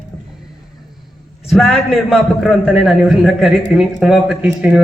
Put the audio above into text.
ಸ್ವ್ಯಾಗ್ ನಿರ್ಮಾಪಕರು ಅಂತಾನೆ ನಾನು ಇವ್ರನ್ನ ಕರಿತೀನಿ, ಉಮಾಪತಿ ಶ್ರೀನಿವಾಸ್.